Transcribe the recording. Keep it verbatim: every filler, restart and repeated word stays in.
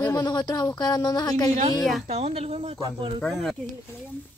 Fuimos nosotros a buscar a Nonas aquel día. ¿Hasta dónde lo fuimos? Cuando se caen.